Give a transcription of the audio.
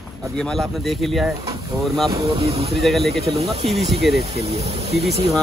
अब ये माल आपने देख ही लिया है और मैं आपको अभी दूसरी जगह लेके चलूँगा पीवीसी के रेट के लिए। पीवीसी वहाँ।